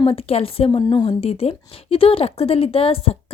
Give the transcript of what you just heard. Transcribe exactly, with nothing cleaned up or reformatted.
ಮತ್ತು ಕ್ಯಾಲ್ಸಿಯಮನ್ನು ಹೊಂದಿದೆ. ಇದು ರಕ್ತದಲ್ಲಿದ್ದ ಸಕ್ಕರೆ.